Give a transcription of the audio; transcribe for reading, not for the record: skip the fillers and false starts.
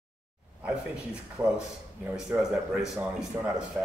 I think he's close. You know, he still has that brace on. He's still not as fast.